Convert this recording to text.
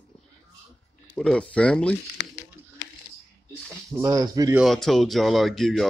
What up, family? Last video I told y'all I'd give y'all